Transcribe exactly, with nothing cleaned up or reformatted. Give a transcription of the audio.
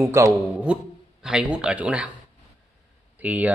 Nhu cầu hút hay hút ở chỗ nào thì.